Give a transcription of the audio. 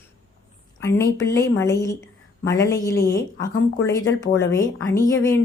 அன்னை பிள்ளை மழலையிலே அகம் குழைதல் போலவே அணிய.